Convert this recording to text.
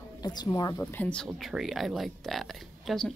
It's more of a pencil tree. I like that. It doesn't